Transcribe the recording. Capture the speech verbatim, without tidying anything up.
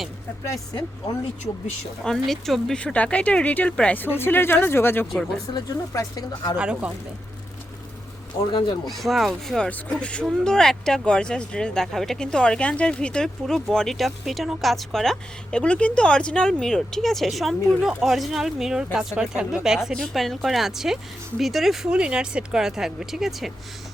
Price same, only চব্বিশশো টাকা। Only চব্বিশশো টাকা। এটা রিটেল প্রাইস, হোলসেলের জন্য যোগাযোগ করবেন। হোলসেলের জন্য প্রাইসটা কিন্তু আরো আরো কমবে। অর্গানজার মধ্যে। ওয়াও ভিউয়ার্স, খুব সুন্দর একটা গর্জাস ড্রেস দেখাবে। এটা কিন্তু অর্গানজার ভিতরে পুরো বডিটা পেটানো কাজ করা। এগুলো কিন্তু অরিজিনাল মিরর, ঠিক আছে? সম্পূর্ণ অরিজিনাল মিরর কাজ করা থাকবে। ব্যাক সাইডেও প্যানেল করা আছে, ভিতরে ফুল ইনার সেট করা থাকবে, ঠিক আছে?